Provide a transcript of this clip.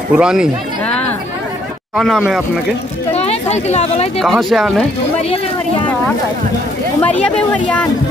पुरानी है। हाँ। क्या नाम है अपने के? कहाँ से आने? उमरिया बेवहरियान। उमरिया बेवहरियान।